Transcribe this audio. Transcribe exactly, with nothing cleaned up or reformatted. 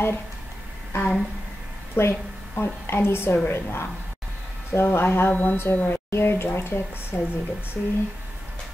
Ahead and play on any server now. So I have one server here, Jartex, as you can see.